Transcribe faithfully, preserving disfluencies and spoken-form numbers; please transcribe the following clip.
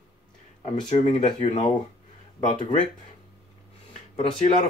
I'm assuming that you know about the grip, but I see a lot of